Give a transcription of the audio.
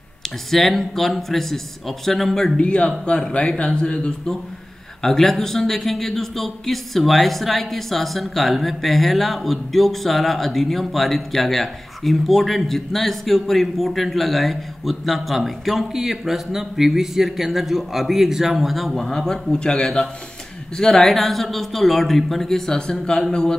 Saint Conferences. Option number D आपका right answer है दोस्तों। अगला क्वेश्चन देखेंगे दोस्तों, किस वायसराय के शासनकाल में पहला उद्योगशाला अधिनियम पारित किया गया? इंपॉर्टेंट, जितना इसके ऊपर इंपॉर्टेंट लगाए उतना कम है, क्योंकि ये प्रश्न प्रीवियस ईयर के अंदर जो अभी एग्जाम हुआ था वहां पर पूछा गया था। इसका राइट आंसर दोस्तों लॉर्ड रिपन के शासनकाल में हुआ।